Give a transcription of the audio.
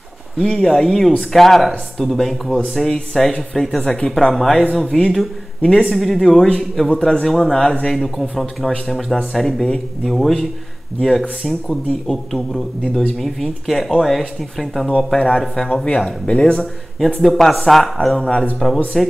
E aí, os caras, tudo bem com vocês? Sérgio Freitas aqui para mais um vídeo. E nesse vídeo de hoje eu vou trazer uma análise aí do confronto que nós temos da Série B de hoje, dia 5 de outubro de 2020, que é Oeste enfrentando o Operário Ferroviário, beleza? E antes de eu passar a análise para você,